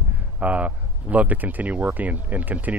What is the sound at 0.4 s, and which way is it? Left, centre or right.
Speech, centre.